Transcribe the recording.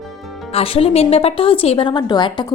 আসলে মেন ব্যাপারটা হচ্ছে এবার আমার ড্রয়ারটা খুব